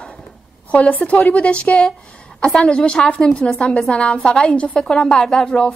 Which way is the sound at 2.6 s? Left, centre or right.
Centre.